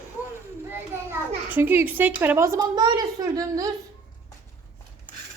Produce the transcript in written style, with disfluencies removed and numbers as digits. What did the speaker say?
Böyle yap. Çünkü yüksek bir araba. O zaman böyle sür dümdüz.